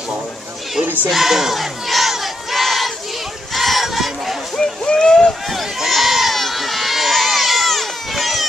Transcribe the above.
It'll be second down.